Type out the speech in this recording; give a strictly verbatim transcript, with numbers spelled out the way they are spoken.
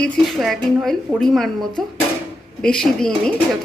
দিয়েছি soybean oil পরিমাণ মতো, বেশি দিইনি।